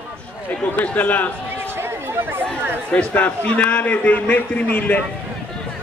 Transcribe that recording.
Ecco, questa è questa finale dei metri 1000.